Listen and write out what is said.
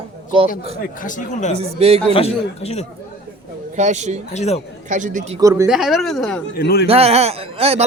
Cock. খাসি কোনটা? This is বেগুন। খাসি, খাসি দে। খাসি। খাসি দাও। খাসি দিয়ে কি করবে? দেখাইবার কথা। হ্যাঁ, এই।